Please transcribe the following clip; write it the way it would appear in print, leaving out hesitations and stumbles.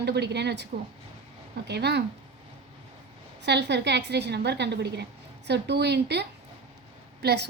கண்டுபிடிக்கிறேன்னு வச்சுக்குவோம், ஓகேவா? சல்ஃபருக்கு oxidation number கண்டுபிடிக்கிறேன். So 2 into plus.